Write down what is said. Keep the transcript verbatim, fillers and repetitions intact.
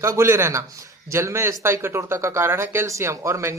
का घुले रहना। जल में स्थायी कठोरता का कारण है कैल्शियम और मैग्नीशियम।